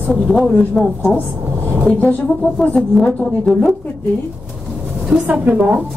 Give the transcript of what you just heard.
Du droit au logement en France. Eh bien, je vous propose de vous retourner de l'autre côté, tout simplement.